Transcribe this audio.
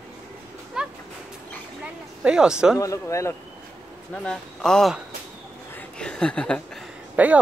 Look. There you are, son. Look there, look. Nana. Oh. There you are.